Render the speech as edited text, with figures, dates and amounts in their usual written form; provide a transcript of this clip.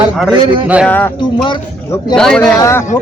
नाही. तू मर. नाही, नाही.